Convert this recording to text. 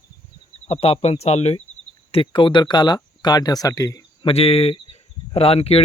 आता आपण चाललो आहे ते कौदरकाला काढण्यासाठी, म्हणजे रानकेळी.